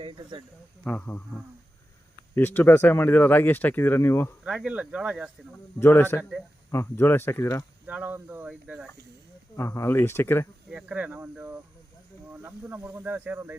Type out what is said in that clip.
A to Z. ಹಾಂ ಹಾಂ ಹಾಂ ಎಷ್ಟು ಬೇಸಾಯ ಮಾಡಿದ್ದೀರಾ? ರಾಗಿ ಎಷ್ಟು ಹಾಕಿದ್ದೀರಾ ನೀವು? ರಾಗಿಲ್ಲ, ಜೋಳ ಜಾಸ್ತಿ ನಾವು. ಜೋಳ ಎಷ್ಟು? ಗದ್ದೆ. ಹಾಂ, ಜೋಳ ಎಷ್ಟು ಹಾಕಿದ್ದೀರಾ? ಜೋಳ ಒಂದು 5 ಬ್ಯಾಗ್ ಹಾಕಿದ್ದೀವಿ. ಹಾಂ ಹಾಂ ಅಲ್ಲಿ ಎಷ್ಟು ಎಕರೆ? ಎಕರೆನ ಒಂದು ನಮ್ಮದು ನಮ್ಮ ಹುಡುಗಂದೆಲ್ಲ ಸೇರಿ ಒಂದು 5.